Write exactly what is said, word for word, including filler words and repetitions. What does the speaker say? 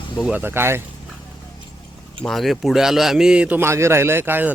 बघू आता काय. मागे पुढे आलोय आम्ही, तो मागे राहिलाय. काय झालं?